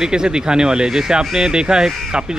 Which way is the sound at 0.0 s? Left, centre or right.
Centre.